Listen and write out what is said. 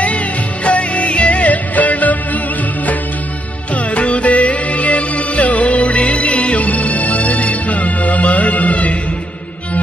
കയ്യേൽക്കണം, അരുതേ എന്നോടിനിയും പരിഭവമരുതേ.